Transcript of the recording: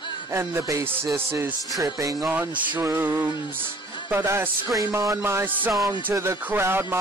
And the bassist is tripping on shrooms. But I scream on my song to the crowd.